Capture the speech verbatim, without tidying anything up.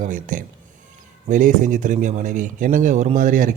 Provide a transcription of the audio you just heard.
வைத்தேன். வெளியே செஞ்சு திரும்பிய மனைவி, என்னங்க ஒரு மாதிரியாக.